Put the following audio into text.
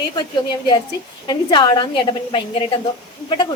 പറ്റുമെന്ന് ഞാൻ വിചാരിച്ച് എനിക്ക് ചാടാന്ന് കേട്ടപ്പോൾ എനിക്ക് ഭയങ്കരമായിട്ട് എന്തോ ഇവിടെ.